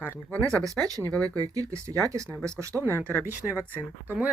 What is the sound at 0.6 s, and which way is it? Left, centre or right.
Speech, right.